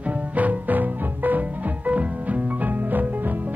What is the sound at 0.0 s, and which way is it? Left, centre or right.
Music, right.